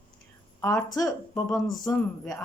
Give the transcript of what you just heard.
Artı babanızın ve